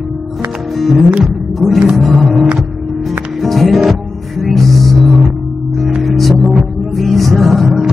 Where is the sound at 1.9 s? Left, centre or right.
Centre.